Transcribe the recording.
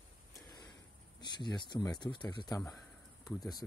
30 metrów, także tam pójdę sobie.